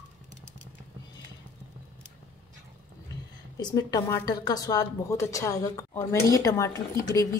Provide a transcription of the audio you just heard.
इसमें टमाटर का स्वाद बहुत अच्छा आएगा। और मैंने ये टमाटर की ग्रेवी।